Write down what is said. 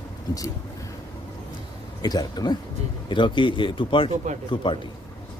জি, এটা আরেকটা না? জি। এটাও কি two part? Two party. Two party.